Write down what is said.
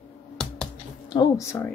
Oh, sorry.